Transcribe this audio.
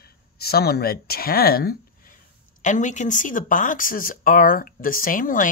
Someone read 10. And we can see the boxes are the same length.